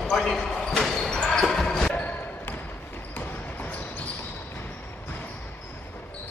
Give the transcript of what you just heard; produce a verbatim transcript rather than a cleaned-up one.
Όχι.